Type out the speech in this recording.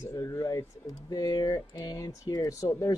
Right there and here. So there's